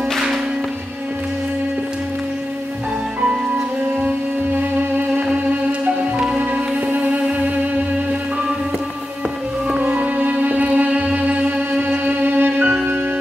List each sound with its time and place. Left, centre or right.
5.3 s music: centre
9.8 s music: right
12.4 s music: right